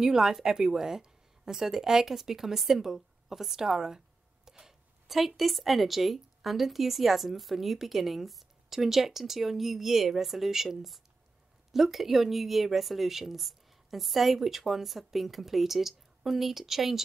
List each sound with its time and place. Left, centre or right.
0.0 s a woman's voice: centre
4.5 s a sound: centre
5.0 s a woman's voice: centre